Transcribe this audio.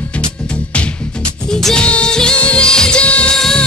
जान।